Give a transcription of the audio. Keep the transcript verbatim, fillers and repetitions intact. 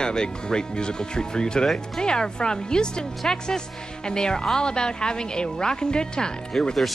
Have a great musical treat for you today. They are from Houston, Texas, and they are all about having a rockin' good time. Here with their